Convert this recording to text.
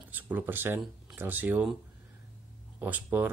10%, kalsium, fosfor.